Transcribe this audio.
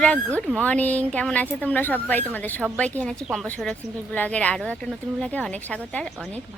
Good morning, কেমন আছো তোমরা সবাই? তোমাদের সবাইকে জানাচ্ছি পম্পা সৌরভ সিম্পল ব্লগের আরও একটা নতুন ব্লগে অনেক স্বাগত আর অনেক।